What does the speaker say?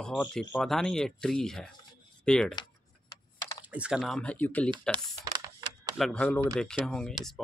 बहुत ही पौधा नहीं, ये ट्री है, पेड़। इसका नाम है यूकेलिप्टस। लगभग लोग देखे होंगे इस।